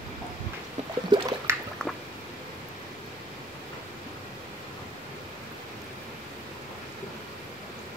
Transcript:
(no speech)